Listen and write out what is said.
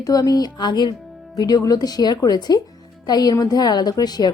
তো আমি আগের ভিডিওগুলোতে শেয়ার করেছি, তাই এর মধ্যে আর আলাদা করে শেয়ার।